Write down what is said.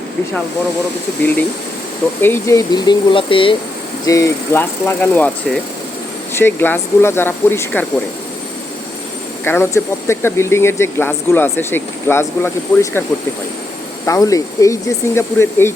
বিশাল বড় বড় কিছু বিল্ডিং। তো এই যে এই বিল্ডিংগুলোতে যে গ্লাস লাগানো আছে, সেই গ্লাসগুলো যারা পরিষ্কার করে, কারণ হচ্ছে প্রত্যেকটা বিল্ডিংয়ের যে গ্লাসগুলো আছে সেই গ্লাসগুলোকে পরিষ্কার করতে হয়। তাহলে এই যে সিঙ্গাপুরের এই